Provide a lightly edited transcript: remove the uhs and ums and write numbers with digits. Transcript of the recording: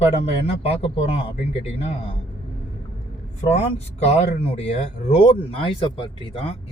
இப்போ நம்ம என்ன பார்க்க போகிறோம் அப்படின்னு கேட்டிங்கன்னா, ஃப்ரான்ஸ் காரினுடைய ரோட் நாய்ஸை பற்றி தான்.